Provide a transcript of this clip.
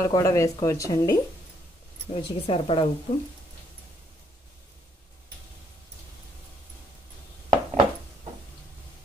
కూడా వేసుకోవచ్చండి. రుచికి సరిపడా ఉప్పు.